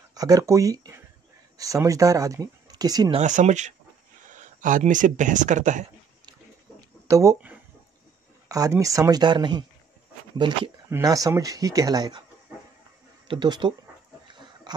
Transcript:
अगर कोई समझदार आदमी किसी नासमझ आदमी से बहस करता है तो वो आदमी समझदार नहीं बल्कि नासमझ ही कहलाएगा। तो दोस्तों।